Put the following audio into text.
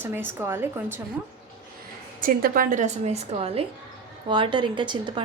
రసం వేసుకోవాలి, కొంచెము చింతపండు రసం వేసుకోవాలి. వాటర్ ఇంకా చింతపండు.